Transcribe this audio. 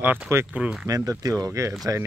Earthquake proof main त त्यो हो के चाहिने।